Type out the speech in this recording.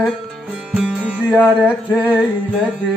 Ziyaret eyledim.